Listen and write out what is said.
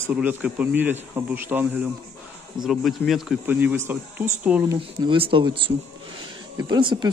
Рулеткою поміряти або штангелем, зробити метку і по ній виставити ту сторону і виставити цю. І в принципі.